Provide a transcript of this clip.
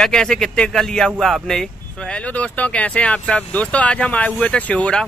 कैसे कितने का लिया हुआ आपने? तो हेलो दोस्तों, कैसे हैं आप सब? दोस्तों आज हम आए हुए थे सिहोरा।